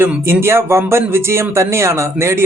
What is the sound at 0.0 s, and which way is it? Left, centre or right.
Speech, right.